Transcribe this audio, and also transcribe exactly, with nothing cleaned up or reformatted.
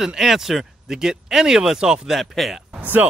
An answer to get any of us off of that path. So,